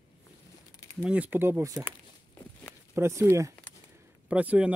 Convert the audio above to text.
Мені сподобався. Працює. Працює.